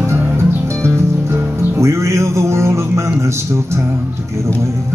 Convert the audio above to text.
Weary of the world of men, there's still time to get away.